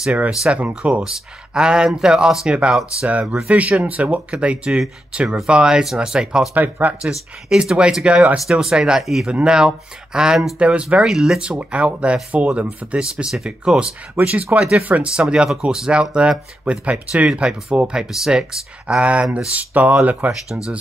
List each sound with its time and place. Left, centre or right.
0.5 s speech: right
1.5 s speech: centre
6.5 s speech: right
7.0 s speech: centre
8.5 s speech: centre
10.6 s speech: right
11.1 s speech: centre
11.7 s speech: centre
20.4 s speech: centre